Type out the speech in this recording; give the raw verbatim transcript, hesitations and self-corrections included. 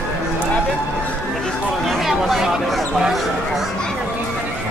What happened? I just told her that she wants to know they have a wagon and a cart.